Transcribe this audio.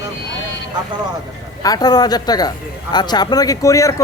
18,000 টাকা। 18,000 টাকা। আচ্ছা, আপনারা কি কোরিয়ার?